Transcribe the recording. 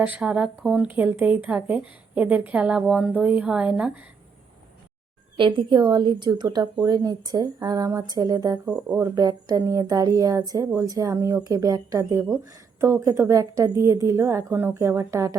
সারাক্ষণ খেলতেই থাকে, এদের খেলা বন্ধই হয় না। এদিকে অলির জুতোটা পরে নিচ্ছে, আর আমার ছেলে দেখো ওর ব্যাগটা নিয়ে দাঁড়িয়ে আছে, বলছে আমি ওকে ব্যাগটা দেব। তো ওকে তো ব্যাগটা দিয়ে দিল, এখন ওকে আবার টাটা।